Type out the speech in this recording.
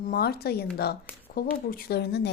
Mart ayında Kova burçlarını